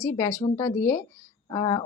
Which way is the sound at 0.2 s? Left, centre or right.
Centre.